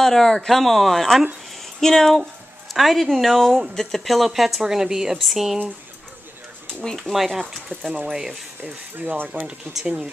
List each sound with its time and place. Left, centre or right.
0.0 s speech: centre
0.6 s a woman's voice: centre
1.6 s a sound: centre
2.7 s a woman's voice: centre
7.0 s a woman's voice: centre
8.6 s speech: right